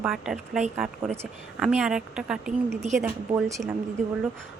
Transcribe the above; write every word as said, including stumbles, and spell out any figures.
Butterfly কাট করেছে। আমি আর একটা কাটিং দিদিকে দেখ বলছিলাম, দিদি বললো।